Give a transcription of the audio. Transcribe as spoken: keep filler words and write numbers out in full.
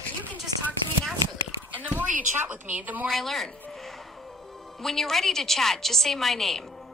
You can just talk to me naturally, and the more you chat with me, the more I learn. When you're ready to chat, just say my name.